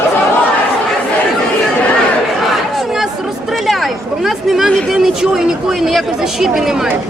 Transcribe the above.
Що нас розстріляють, бо в нас немає ніде нічого і нікої ніякої защити немає.